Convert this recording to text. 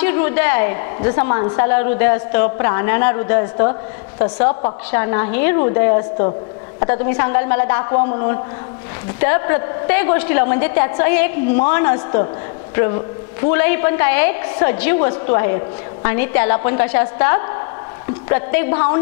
हृदय आहे. जसं माणसाला हृदय असतं, प्राण्यांना हृदय असतं, तसं पक्ष्यांनाही हृदय असतं. आता तुम्ही सांगाल मला दाखवा म्हणून, तर प्रत्येक गोष्टीला म्हणजे त्याचंही एक मन असतं. फुलंही पण काय एक सजीव वस्तू आहे आणि त्याला पण कशा असतात, प्रत्येक भावना.